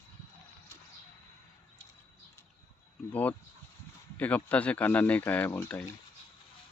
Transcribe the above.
बहुत एक हफ्ता से खाना नहीं खाया है बोलता है।